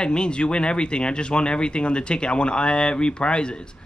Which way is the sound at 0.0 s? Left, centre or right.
Left.